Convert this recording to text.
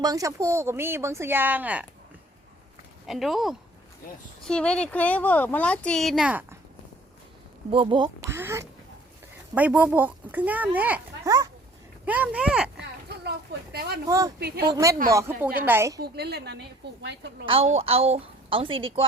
เบิงชะพูก็มีเบิงสุยางอ่ะแอนดรู Yes. She very clever มะละจีนอ่ะ บัวบกพาดใบบัวบกคืองามแท้ฮะงามแท้ ทดลองปลูกแต่ว่าหนู เฮ้อ ปลูกปีที่ ปลูกเม็ดบ่คือปลูกจังได ปลูกเล่นๆอันนี้ปลูกไว้ทดลอง เอาสิดีกว่า